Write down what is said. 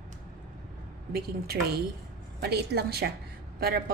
Baking tray. Maliit lang siya. Para